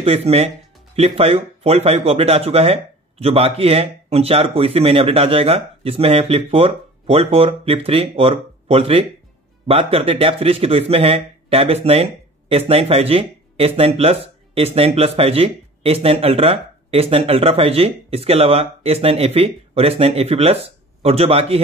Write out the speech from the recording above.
तो इसमें flip 5, fold 5 को अपडेट आ चुका है। जो बाकी है उन चार को इसी महीने अपडेट आ जाएगा, जिसमें है flip 4, fold 4, flip 3 और फोल्ड 3। बात करते हैं टैब सीरीज की, तो इसमें है tab S9, S9 5G, S9 plus, S9 plus 5G, S9 ultra, S9 ultra 5G, इसके अलावा S9 FE और S9 FE plus। और जो बाकी है।